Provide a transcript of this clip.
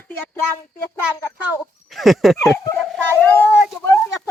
เตียกลาง เตียกลางกะเฒ่า เตียตายเอ้ย จะเบิ่งเตีย